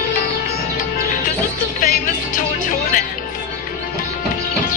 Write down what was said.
This is the famous Toto dance.